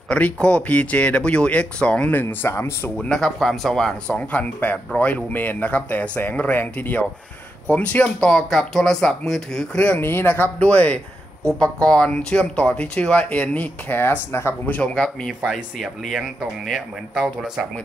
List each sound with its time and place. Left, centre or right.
0.1 s speech: centre
2.4 s speech: left
3.2 s speech: centre
4.1 s speech: left
8.2 s speech: centre
9.9 s speech: left
14.7 s speech: left
15.4 s speech: centre